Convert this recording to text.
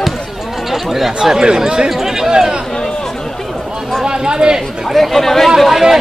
Mira, Zeppelin.